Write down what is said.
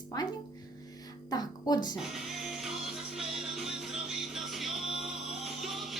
Іспанію. Так, отже.